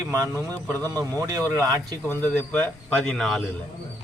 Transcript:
மாண்புமிகு பிரதமர் மோடி அவர்கள் ஆட்சிக்கு வந்தது எப்போ? 14.